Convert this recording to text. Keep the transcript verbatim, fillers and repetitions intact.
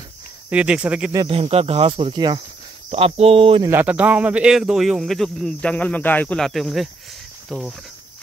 तो ये देख सकते हैं कितने भयंकर घास हो रखी है यहाँ। तो आपको नहीं लाता, गांव में भी एक दो ही होंगे जो जंगल में गाय को लाते होंगे। तो।